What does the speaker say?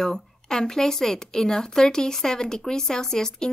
And place it in a 37 degrees Celsius.